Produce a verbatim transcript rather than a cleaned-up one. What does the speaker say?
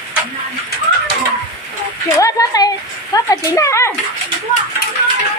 Chịu ơi, sao tay, sao tay chín hả?